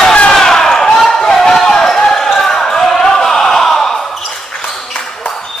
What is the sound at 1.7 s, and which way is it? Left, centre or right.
Basketball bounce, centre.